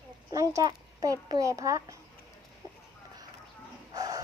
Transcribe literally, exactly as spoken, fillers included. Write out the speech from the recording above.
มันจะเปื่อยๆเพราะ